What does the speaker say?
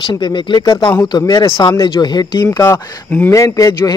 Option पे मैं click करता हूं तो मेरे सामने जो है टीम का मेन पेज जो है।